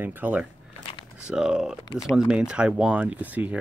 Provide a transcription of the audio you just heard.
Same color. So this one's made in Taiwan. You can see here.